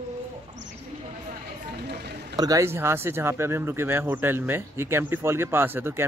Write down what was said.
और गाइज यहाँ से जहाँ पे अभी हम रुके हुए हैं होटल में, ये केम्प्टी फॉल के पास है, तो।